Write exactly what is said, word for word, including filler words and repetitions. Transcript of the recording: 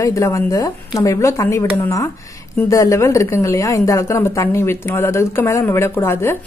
இதில் வந்து நம்ம எவ்வளோ தண்ணி விடணும்னா இந்த லெவல் இருக்குங்க இல்லையா, இந்த அளவுக்கு நம்ம தண்ணி ஊற்றணும். அது அதுக்கு மேலே நம்ம விடக்கூடாது.